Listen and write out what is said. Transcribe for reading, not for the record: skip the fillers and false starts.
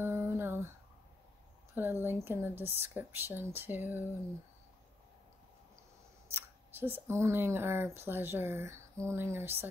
I'll put a link in the description too. And just owning our pleasure, owning our